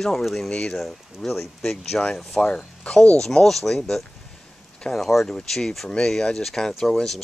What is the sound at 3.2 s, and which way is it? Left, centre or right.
Speech, centre.